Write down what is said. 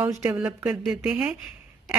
Pouch develop कर देते हैं।